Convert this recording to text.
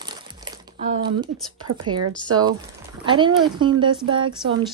It's prepared. So I didn't really clean this bag, so I'm just